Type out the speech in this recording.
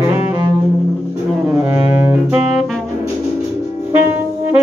(no speech)